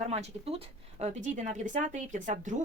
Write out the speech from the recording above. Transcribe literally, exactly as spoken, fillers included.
Карманчики тут, е, підійде на п'ятдесятий, п'ятдесят другий.